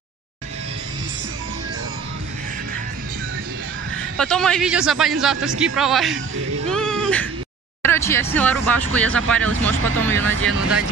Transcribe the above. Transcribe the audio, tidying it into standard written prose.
Потом мое видео забанят за авторские права. Короче, я сняла рубашку, я запарилась, может, потом ее надену, да.